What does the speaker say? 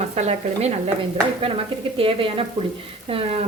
மசாலாக்களுமே நல்லா வெந்துடும். இப்போ நமக்கு இதுக்கு தேவையான புளி.